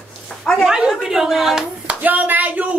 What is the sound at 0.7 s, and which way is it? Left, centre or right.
Speech, centre.